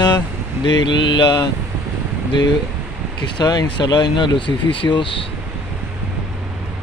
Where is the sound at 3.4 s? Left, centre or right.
Left.